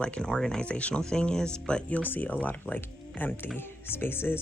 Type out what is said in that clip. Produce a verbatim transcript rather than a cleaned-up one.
Like an organizational thing is, but you'll see a lot of like empty spaces.